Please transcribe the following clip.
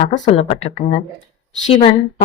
சொல்லப்பட்டிருக்குங்க. Sivan,